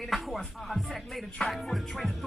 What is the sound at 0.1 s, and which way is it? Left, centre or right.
Music, centre.